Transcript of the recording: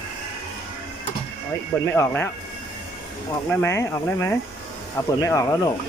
โอ้ยเปิดไม่ออกแล้ว ออกได้ไหมออกได้ไหมเอาเปิดไม่ออกแล้วลูก